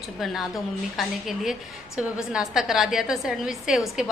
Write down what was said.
बना दो मम्मी खाने के लिए। सुबह बस नाश्ता करा दिया था सैंडविच से, उसके।